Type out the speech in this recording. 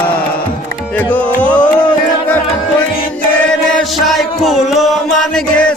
এগো নেশায় কুলমান।